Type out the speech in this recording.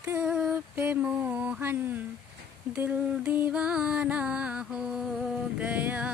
पे मोहन दिल दीवाना हो गया।